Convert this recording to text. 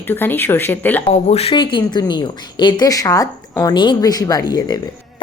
একটুখানি সর্ষের তেল অবশ্যই কিন্তু নিও, এতে স্বাদ অনেক বেশি বাড়িয়ে দেবে।